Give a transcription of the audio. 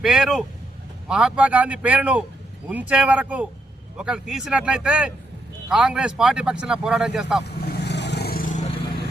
పేరు మహాత్మా గాంధీ పేరును ఉంచే వరకు ఒకరు తీసినట్లయితే కాంగ్రెస్ పార్టీ పక్షాన పోరాటం చేస్తాం.